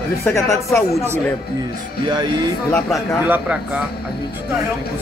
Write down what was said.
Secretário de Saúde, me lembro. Isso. E aí, de lá pra cá, a gente não tem